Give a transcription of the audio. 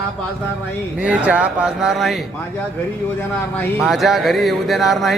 पाजणार नाही. मी चहा पाजणार नाही. माझ्या घरी येऊ देणार नाही. माझ्या घरी येऊ देणार नाही.